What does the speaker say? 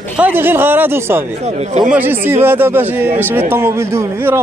هذه غير الغرض وصافي، وماشي استفاده باش يشري الطوموبيل double V.